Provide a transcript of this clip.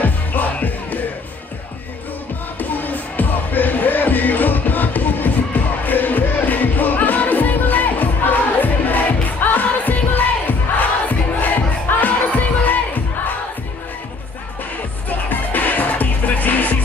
Up in here. Up in here. Up in here. All the single ladies, all the single ladies, all the single ladies, all the single ladies, all the single ladies, all the single ladies. Deep in the jeans, she's